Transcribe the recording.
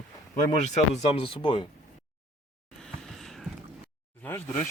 Давай, може, сяду сам за собою. Знаєш, до речі,